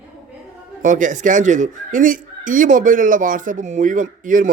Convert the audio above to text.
Okay, scan ചെയ്തു. ഇനി ഈ മൊബൈലിലുള്ള വാട്സപ്പ് മുഴുവൻ ഈ ഒരു